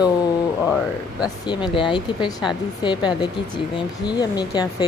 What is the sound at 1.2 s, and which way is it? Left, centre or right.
A woman's voice, centre.